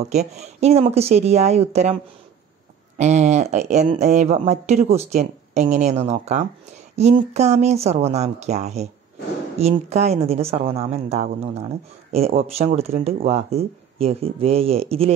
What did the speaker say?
Okay, ഇനി നമുക്ക് ശരിയായ ഉത്തരം മറ്റൊരു ക്വസ്റ്റ്യൻ എങ്ങനെയെന്ന് നോക്കാം. ഇൻകാമേ സർവനാം ക്യാ ഹെ? ഇൻക എന്നതിന്റെ സർവനാമം എന്താകുന്നു എന്നാണ്. ഓപ്ഷൻ കൊടുത്തിട്ടുണ്ട് വാഹ്, യഹ്, വേ, യേ. ഇതിൽ.